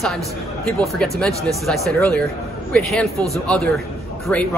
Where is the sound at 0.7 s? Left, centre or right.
Centre.